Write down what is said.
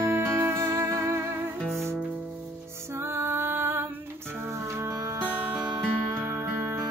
Sometimes.